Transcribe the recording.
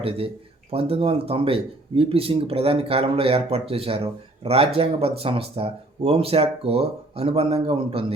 ఇది. 1990 విపి సింగ్ ప్రధాని కాలంలో ఏర్పాటు చేశారు. రాజ్యాంగబద్ధ సంస్థ. హోంశాఖకు అనుబంధంగా ఉంటుంది.